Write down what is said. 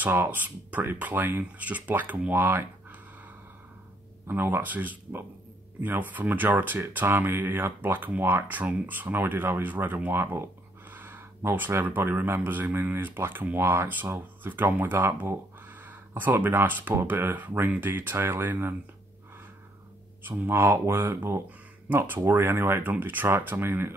Art's pretty plain. It's just black and white. I know that's his, you know, for majority of the time he had black and white trunks. I know he did have his red and white, but mostly everybody remembers him in his black and white, so they've gone with that. But I thought it'd be nice to put a bit of ring detail in and some artwork, but not to worry anyway, it doesn't detract. I mean,